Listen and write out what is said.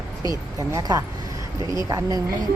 ปิดอย่างเงี้ยค่ะ หรืออีกอันนึงไม่